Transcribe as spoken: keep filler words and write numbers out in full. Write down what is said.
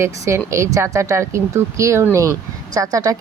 দেখছেন এই চাচাটার কিন্তু কেউ নেই। চাচাটা।